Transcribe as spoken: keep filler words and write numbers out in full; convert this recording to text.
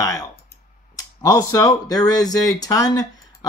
Also, there is a ton